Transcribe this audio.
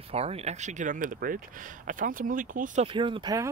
Far and actually get under the bridge. I found some really cool stuff here in the past.